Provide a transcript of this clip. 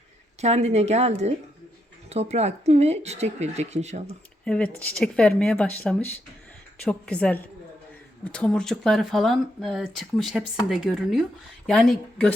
Kendine geldi. Toprağa aktım ve çiçek verecek inşallah. Evet, çiçek vermeye başlamış. Çok güzel. Bu tomurcukları falan çıkmış, hepsinde görünüyor. Yani.